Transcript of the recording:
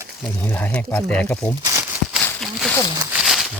มันมีหลายแห่งปลาแตกครับผม น้ำทุกคนเลย